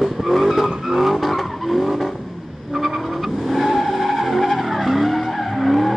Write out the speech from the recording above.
(no speech)